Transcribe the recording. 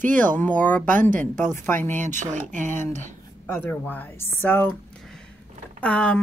Feel more abundant, both financially and otherwise. So,